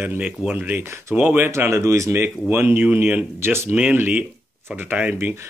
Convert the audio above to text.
And make one range. So what we're trying to do is make one union just mainly for the time being.